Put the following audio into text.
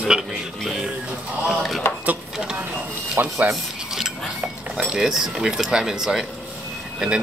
So we took one clam like this with the clam inside, and then.